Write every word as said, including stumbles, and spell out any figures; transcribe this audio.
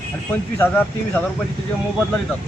आणि पंचवीस हजार तेवीस हजार रुपये त्याचे मोबदला देतात.